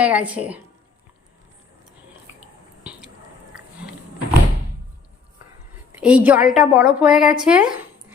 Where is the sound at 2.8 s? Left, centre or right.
Centre.